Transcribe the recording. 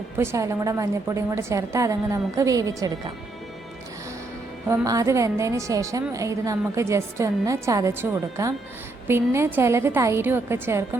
ഉപ്പ് ശകലം കൂടെ മഞ്ഞൾപ്പൊടിയും കൂടെ ചേർത്ത് അതങ്ങ് നമുക്ക് വേവിച്ചെടുക്കാം. അപ്പം അത് വെന്തതിന് ശേഷം ഇത് നമുക്ക് ജസ്റ്റ് ഒന്ന് ചതച്ച് കൊടുക്കാം. പിന്നെ ചിലർ തൈരുമൊക്കെ ചേർക്കും.